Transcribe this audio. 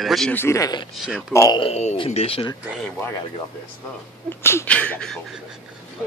Where do you see that at? Shampoo. Oh. Conditioner. Dang, boy, I gotta get off that stuff. I got the coconut.